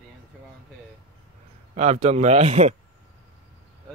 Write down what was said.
Around here. I've done that.